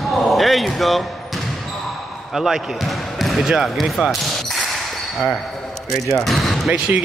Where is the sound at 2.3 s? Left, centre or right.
Centre.